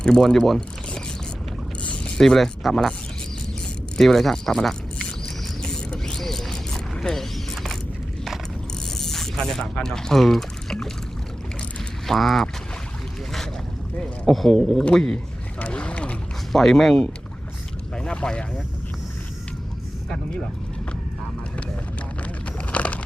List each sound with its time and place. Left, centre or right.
0.0 s speech: centre
1.8 s boat: centre
2.2 s speech: centre
3.9 s speech: centre
5.6 s mechanisms: centre
9.0 s speech: centre
12.0 s speech: centre
14.0 s speech: centre
15.5 s boat: centre
16.5 s speech: centre
22.2 s a sound: centre